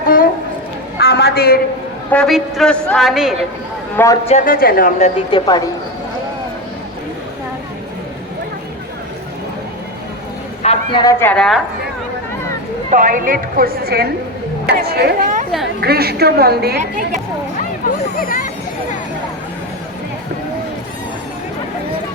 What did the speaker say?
আমাদের পবিত্র স্থানের মর্যাদা যেন আমরা দিতে পারি। আপনারা যারা টয়লেট খুঁজছেন, আছে কৃষ্ণ মন্দির।